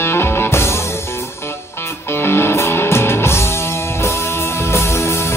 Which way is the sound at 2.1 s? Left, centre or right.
Left.